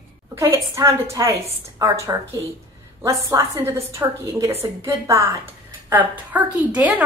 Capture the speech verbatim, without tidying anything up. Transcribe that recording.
Okay, it's time to taste our turkey. Let's slice into this turkey and get us a good bite of turkey dinner.